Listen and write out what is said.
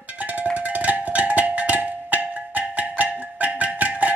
(no speech)